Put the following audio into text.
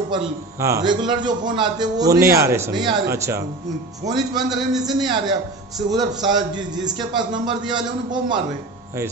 ऊपर। हाँ। रेगुलर जो फोन आते वो नहीं आ रहे। नहीं आ रहे। अच्छा। फोन ही बंद रहने से नहीं आ रहे। अब उधर जिसके पास नंबर दिया वाले उन्हें बम मार रहे।